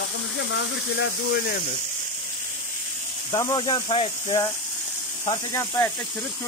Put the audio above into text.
Xalqimizga manzur keladi deb o'ylaymiz. Dam olgan paytda, charchagan paytda kirib.